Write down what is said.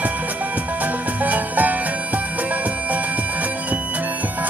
(no speech)